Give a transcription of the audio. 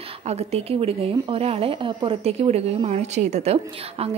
അകത്തേക്ക് വിടുകയും ഒരാളെ പുറത്തേക്ക് വിടുകയുമാണ് ചെയ്തത്.